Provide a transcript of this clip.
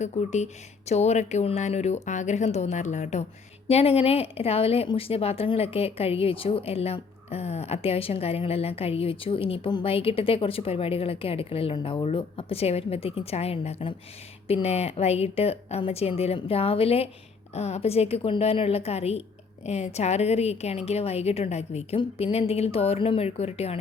കൂട്ടി ചോറൊക്കെ ഉണ്ണാനൊരു ആഗ്രഹം തോന്നാറില്ല കേട്ടോ. ഞാനങ്ങനെ രാവിലെ മുഷിഞ്ഞ പാത്രങ്ങളൊക്കെ കഴുകി വെച്ചു. എല്ലാം അത്യാവശ്യം കാര്യങ്ങളെല്ലാം കഴുകി വെച്ചു. ഇനിയിപ്പം വൈകിട്ടത്തെ കുറച്ച് പരിപാടികളൊക്കെ അടുക്കളയിലുണ്ടാവുള്ളൂ. അപ്പോൾ ചായ വരുമ്പോഴത്തേക്കും ചായ ഉണ്ടാക്കണം. പിന്നെ വൈകിട്ട് അമ്മച്ചി എന്തെങ്കിലും രാവിലെ അപ്പച്ചേക്ക് കൊണ്ടുപോകാനുള്ള കറി, ചാറുകറിയൊക്കെ ആണെങ്കിൽ വൈകിട്ടുണ്ടാക്കി വെക്കും. പിന്നെ എന്തെങ്കിലും തോരനോ മെഴുക്കുപുരട്ടിയോ.